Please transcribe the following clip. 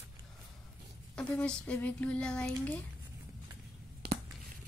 अब हम इस पे भी ग्लू लगाएंगे।